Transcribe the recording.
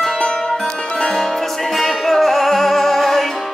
Fazer bem.